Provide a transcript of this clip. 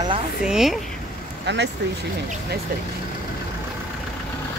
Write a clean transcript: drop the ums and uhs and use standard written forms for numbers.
Sim. Lá na Street, gente. Na Street.